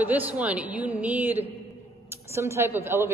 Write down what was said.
For this one, you need some type of